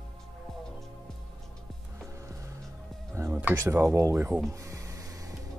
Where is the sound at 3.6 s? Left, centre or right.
Right.